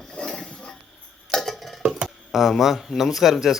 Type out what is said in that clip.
మా నమస్కారం చేసుకో.